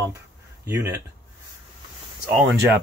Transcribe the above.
unit. It's all in Japanese.